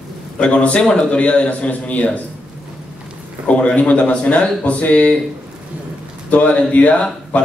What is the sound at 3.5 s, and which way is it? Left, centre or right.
A man's voice, left.